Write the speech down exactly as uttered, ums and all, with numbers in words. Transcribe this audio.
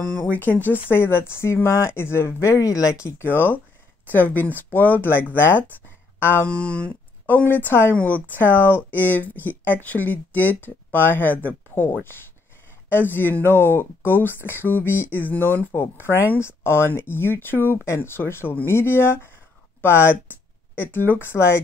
Um, we can just say that Seemah is a very lucky girl to have been spoiled like that. Um, only time will tell if he actually did buy her the Porsche. As you know, Ghost Hlubi is known for pranks on YouTube and social media, but it looks like